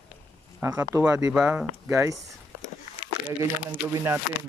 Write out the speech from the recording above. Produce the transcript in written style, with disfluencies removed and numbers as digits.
Nakakatuwa, di ba, guys? Kaya ganyan ang gawin natin.